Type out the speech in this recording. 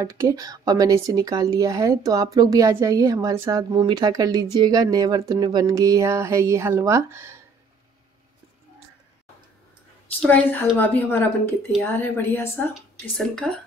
के और मैंने इसे निकाल लिया है। तो आप लोग भी आ जाइए हमारे साथ, मुंह मीठा कर लीजिएगा। नए बर्तन में बन गया है ये हलवा। सो गाइस, हलवा भी हमारा बन के तैयार है, बढ़िया सा बेसन का।